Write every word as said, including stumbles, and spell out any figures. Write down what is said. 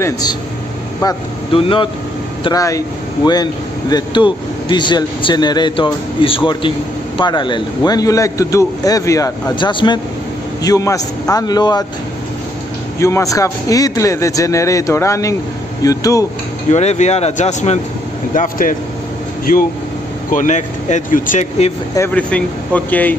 Friends, but do not try when the two diesel generator is working parallel. When you like to do A V R adjustment, you must unload, you must have idle the generator running, you do your A V R adjustment, and after you connect and you check if everything okay.